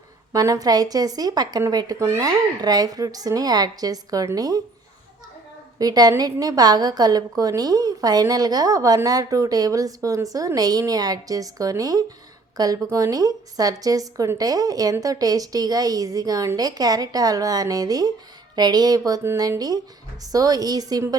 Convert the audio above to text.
మనం ఫ్రై చేసి పక్కన పెట్టుకున్న డ్రై ఫ్రూట్స్ని యాడ్ చేసుకోండి. వీటన్నిటిని బాగా కలుపుకొని ఫైనల్గా 1 are 2 tablespoons నెయ్యిని యాడ్ చేసుకొని కలుపుకొని సర్వ్ చేసుకుంటే ఎంతో టేస్టీగా ఈజీగా ఉండే క్యారెట్ హల్వా అనేది రెడీ అయిపోతుందండి. సో ఈ సింపుల్.